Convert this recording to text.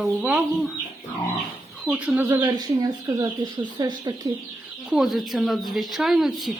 Увагу. Хочу на завершення сказати, що все ж таки кози — це надзвичайно цікаво.